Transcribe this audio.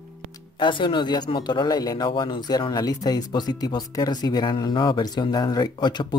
Hace unos días Motorola y Lenovo anunciaron la lista de dispositivos que recibirán la nueva versión de Android 8.